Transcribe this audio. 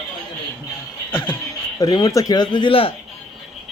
रिमोटचा खेळच नाही दिला.